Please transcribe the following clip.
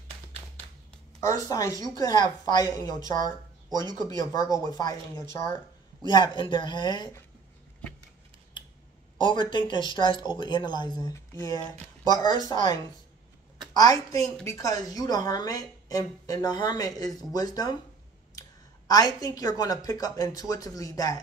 Earth signs, you could have fire in your chart, or you could be a Virgo with fire in your chart. We have in their head. Overthinking, stressed, overanalyzing. Yeah. But earth signs, I think because you the hermit, and the hermit is wisdom, I think you're going to pick up intuitively that.